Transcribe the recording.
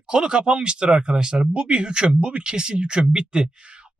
Konu kapanmıştır arkadaşlar. Bu bir hüküm, bu bir kesin hüküm. Bitti.